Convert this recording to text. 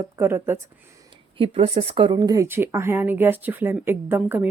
करतच ही प्रोसेस करून घ्यायची आहे आणि गॅसची फ्लेम एकदम कमी.